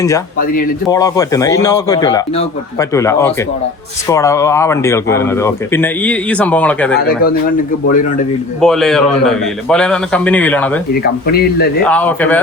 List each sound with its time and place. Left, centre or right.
0.3 s speech: left
0.9 s speech: centre
7.0 s speech: left
8.6 s a man's voice: centre
11.0 s speech: left
11.8 s a man's voice: centre